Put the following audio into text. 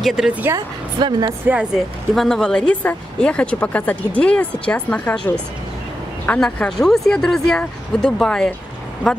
Дорогие друзья, с вами на связи Иванова Лариса, и я хочу показать, где я сейчас нахожусь. А нахожусь я, друзья, в Дубае, в